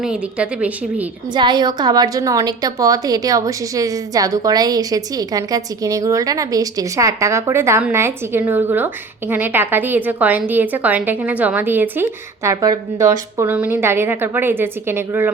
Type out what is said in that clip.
এই দিকটাতে বেশি ভিড়। যাই হোক, খাবার জন্য অনেকটা পথ হেঁটে অবশেষে জাদুকরায় এসেছি। এখানকার চিকেন এগরোলটা না বেশ টেস্ট। 60 টাকা করে দাম নেয় চিকেন রোলগুলো। এখানে টাকা দিয়েছে, কয়েন দিয়েছে, কয়েনটা এখানে জমা দিয়েছি। তারপর 10-15 মিনিট দাঁড়িয়ে থাকার পরে এই যে chicken egg roll.